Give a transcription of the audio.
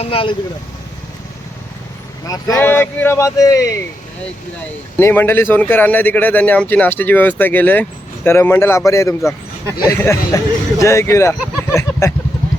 आले तिकडे. आणि मंडळी, सोनकर अण्णा तिकडे, त्यांनी आमची नाश्त्याची व्यवस्था केली. तर मंडळ, आभारी आहे तुमचा. जय एकविरा.